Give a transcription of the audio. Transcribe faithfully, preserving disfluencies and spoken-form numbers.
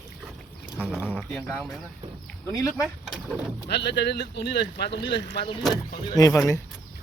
เอาละเอาละ เตียงกลางไปแล้วนะตรงนี้ลึกไหม นั่นแล้วจะได้ลึกตรงนี้เลย มาตรงนี้เลย มาตรงนี้เลยฝั่งนี้เลย นี่ฝั่งนี้